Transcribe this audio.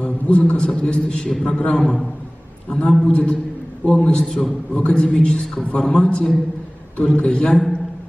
Музыка, соответствующая программа. Она будет полностью в академическом формате, только я.